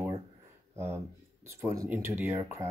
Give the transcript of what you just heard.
Into the aircraft.